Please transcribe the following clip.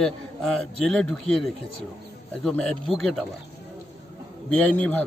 জেলে ঢুকিয়ে রেখেছিল, একদম অ্যাডভোকেট আবার বেআইনিভাবে।